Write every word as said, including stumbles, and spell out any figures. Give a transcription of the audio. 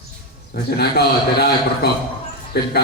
เพราะฉะนั้นก็จะได้ประกอบเป็นการ